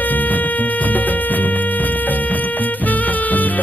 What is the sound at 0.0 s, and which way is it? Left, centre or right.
Music, left.